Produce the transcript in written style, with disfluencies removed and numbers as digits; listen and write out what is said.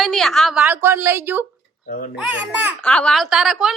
આ વાળ કોણ લઈ ગયું? આ વાળ તારા કોણ?